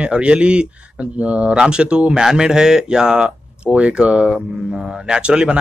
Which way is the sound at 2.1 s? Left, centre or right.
Centre.